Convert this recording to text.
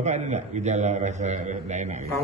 Bapak ada nggak gejala rasa nggak enak?